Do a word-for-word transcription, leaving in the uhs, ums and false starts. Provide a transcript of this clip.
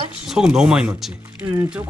소금 너무 많이 넣었지? 음, 조금.